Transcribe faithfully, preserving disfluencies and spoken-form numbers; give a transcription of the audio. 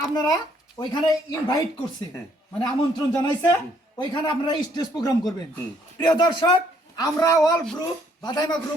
আপনারা ওইখানে ইনভাইট করছে, মানে আমন্ত্রণ জানাইছে, ওইখানে আপনারা স্টেজ প্রোগ্রাম করবেন। প্রিয় দর্শক, আমরা অল গ্রুপ ভাদাইমা গ্রুপ।